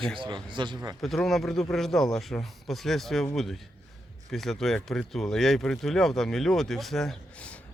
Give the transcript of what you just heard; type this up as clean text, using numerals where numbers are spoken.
Заживе. Петровна предупреждала, що последствия будуть після того, як притули. Я і притуляв там і льод, і все.